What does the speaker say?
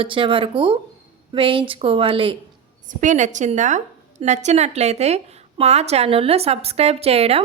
వచ్చే వరకు వేయించుకోవాలి. రెసిపీ నచ్చిందా? నచ్చినట్లయితే మా ఛానల్లో సబ్స్క్రైబ్ చేయడం.